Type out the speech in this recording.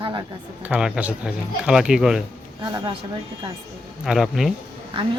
খালার কাছে থাকি। খালার কাছে থাকেন। খালা কি করে? খালা বাসা বাড়িতে কাজ করে। আর আপনি? আমি।